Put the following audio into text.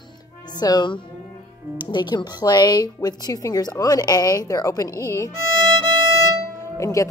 So they can play with two fingers on A, their open E, and get